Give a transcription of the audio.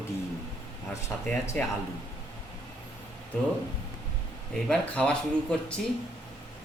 ডিম, আর সাথে আছে আলু। তো এবার খাওয়া শুরু করছি।